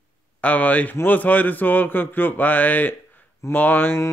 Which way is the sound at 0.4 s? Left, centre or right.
Left.